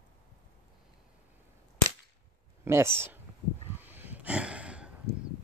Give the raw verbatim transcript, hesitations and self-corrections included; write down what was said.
Miss.